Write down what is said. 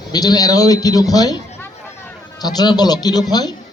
Vitamin এর অভাবে কি রোগ হয়? ছাত্ররা বলো কি রোগ হয়?